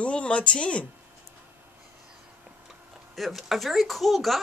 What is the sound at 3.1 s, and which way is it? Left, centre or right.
Speech, centre.